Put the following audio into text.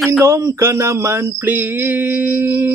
Inom ka naman, please.